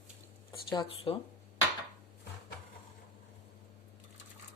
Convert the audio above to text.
Sıcak su.